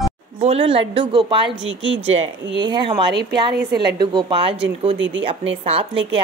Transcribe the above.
बोलो लड्डू गोपाल जी की जय। ये है हमारे प्यारे से लड्डू गोपाल, जिनको दीदी अपने साथ लेके।